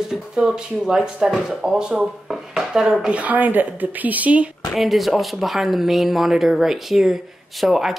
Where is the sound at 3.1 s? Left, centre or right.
Right.